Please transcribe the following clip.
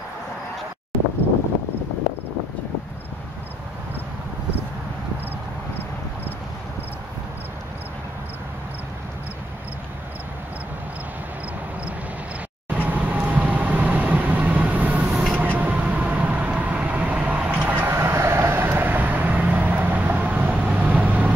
(no speech)